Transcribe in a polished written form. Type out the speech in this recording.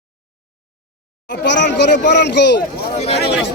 পরান করে পরান গো।